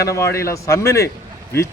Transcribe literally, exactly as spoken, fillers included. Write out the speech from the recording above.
అంగన్వాడీల సమ్మెని.